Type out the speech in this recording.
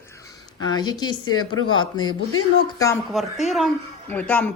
Якийсь приватний будинок, там квартира, ой, там.